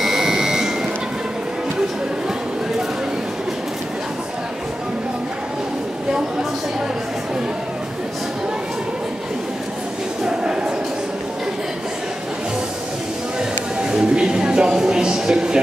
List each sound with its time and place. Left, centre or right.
0.0 s buzzer: centre
10.2 s a sound: centre
13.7 s music: centre